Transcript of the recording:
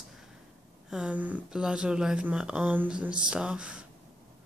Blood all over my arms and stuff.